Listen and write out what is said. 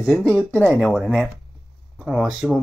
全然言ってないね、俺ね。この下。